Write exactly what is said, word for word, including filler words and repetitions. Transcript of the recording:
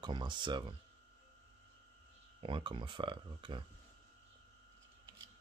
comma seven. one comma five, okay.